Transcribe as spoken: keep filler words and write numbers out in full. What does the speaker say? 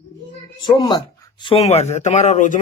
સોમવાર. સોમવાર છે. તમારા રોજ.